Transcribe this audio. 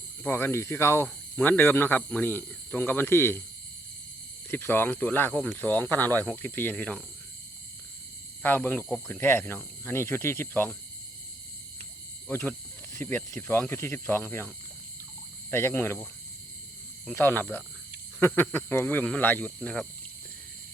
พอกันดีคือเก่าเหมือนเดิมนะครับมื้อนี้ตรงกับวันที่ 12 ตุลาคม 2564พี่น้อง พาเบิ่งลูกกบขึ้นแพพี่น้อง อันนี้ชุดที่ 12 โอ้ชุด 11 12 ชุดที่ 12 พี่น้อง ได้จักมือแล้วบุ ผมเศร้านับแล้ว ผมลืมมันหลายชุดนะครับ